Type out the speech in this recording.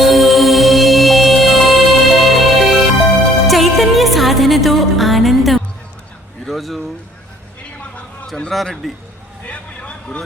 చైతన్య సాధనతో ఆనందం. ఈరోజు చంద్రారెడ్డి గురు.